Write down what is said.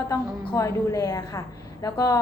ต้องคอยดูแลค่ะ แล้วก็